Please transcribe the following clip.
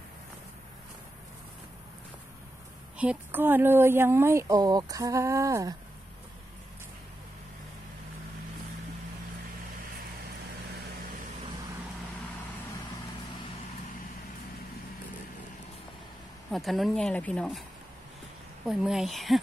เห็ดก็เลยยังไม่ออกค่ะ ฮอดถนนใหญ่แล้วพี่น้อง โอ้ย เมื่อย